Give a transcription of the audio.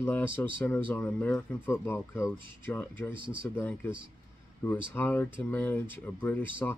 Lasso centers on American football coach Jason Sudeikis, who is hired to manage a British soccer